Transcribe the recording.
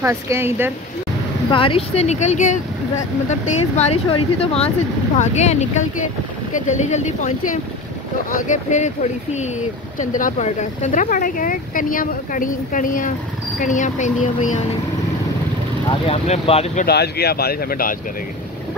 फंस गए इधर। बारिश से निकल के, मतलब तेज़ बारिश हो रही थी तो वहाँ से भागे हैं निकल के कि जल्दी जल्दी पहुँचे। तो आगे फिर थोड़ी सी चंद्रा पड़ रहा है, चंद्रा पड़ा क्या है, कनियाँ कड़ियाँ कणियाँ पैंदियाँ पईयां ने। आगे हमने बारिश को डाज किया, बारिश हमें डाज करेगी।